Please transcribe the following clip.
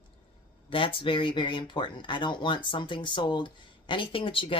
That's very, very important. I don't want something sold. Anything that you guys